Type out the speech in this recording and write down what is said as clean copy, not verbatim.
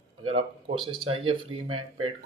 अगर आपको कोर्सेज चाहिए फ्री में, पेड।